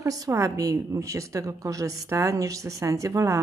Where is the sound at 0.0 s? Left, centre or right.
Right.